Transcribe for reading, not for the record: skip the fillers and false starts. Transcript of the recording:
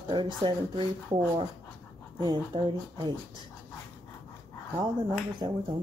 37, 3, 4, and 38. All the numbers that was on.